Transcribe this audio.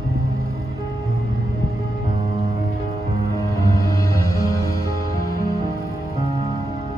(no speech)